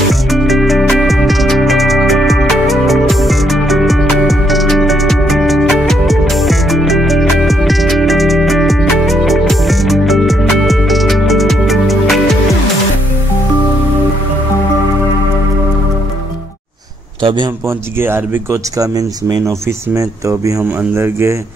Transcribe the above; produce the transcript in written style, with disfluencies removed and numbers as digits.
तो अभी हम पहुंच गए आरबी कोच का means main office में। तो अभी हम अंदर गए।